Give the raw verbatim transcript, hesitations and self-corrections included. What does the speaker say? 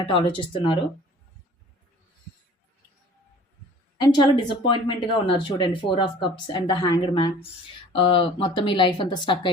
ఆలోచిస్తున్నారు. అండ్ చాలా డిసప్పాయింట్మెంట్గా ఉన్నారు చూడండి. Four of Cups and the Hanged Man. మొత్తం మీ లైఫ్ అంతా స్టక్.